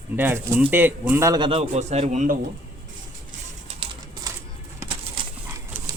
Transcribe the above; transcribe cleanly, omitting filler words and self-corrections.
అంటే ఉంటే ఉండాలి కదా, ఒక్కోసారి ఉండవు.